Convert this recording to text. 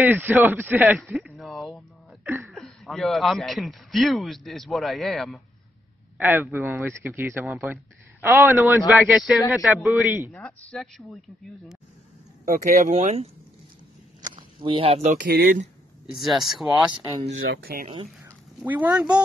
Is so upset. No, I'm not. I'm confused is what I am. Everyone was confused at one point. Oh, and the one's back there staring at that booty. Not sexually confusing. Okay, everyone. We have located the squash and zucchini. We weren't.